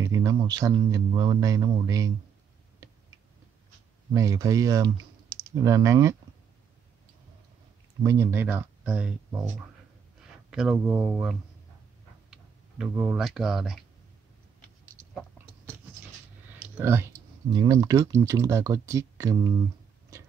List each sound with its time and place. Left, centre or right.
0.0 s speech: centre
4.1 s speech: centre
8.0 s speech: centre
10.5 s speech: centre
16.7 s speech: centre